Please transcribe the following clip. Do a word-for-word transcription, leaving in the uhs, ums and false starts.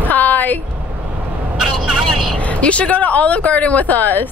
Hi. Oh, hi. You should go to Olive Garden with us.